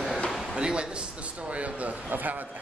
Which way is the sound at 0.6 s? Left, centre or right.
Right.